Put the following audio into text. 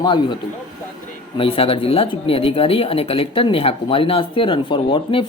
આવ્યું હતું. મહીસાગર જિલ્લા ચૂંટણી અધિકારી અને કલેક્ટર નેહા કુમારીના હસ્તે રન ફોર વોટને.